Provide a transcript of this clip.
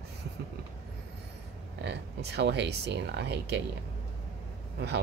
啲抽氣扇、冷氣機啊，咁後。